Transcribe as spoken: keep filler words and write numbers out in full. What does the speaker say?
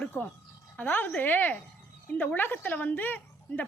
இருக்கும். அதாவது இந்த உலகத்தில் வந்து இந்த.